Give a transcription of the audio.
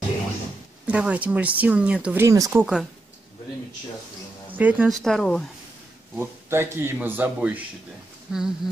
Давай, тем более сил нету. Время сколько? Время час уже, наверное. 5 минут второго. Вот такие мы забойщики. Угу.